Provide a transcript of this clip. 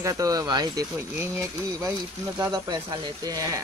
का तो भाई देखो यही है कि भाई इतना ज़्यादा पैसा लेते हैं।